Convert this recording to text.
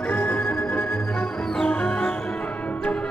(no speech)